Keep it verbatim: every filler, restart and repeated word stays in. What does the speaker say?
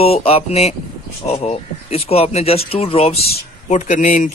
तो आपने ओहो इसको आपने just two drops put करने।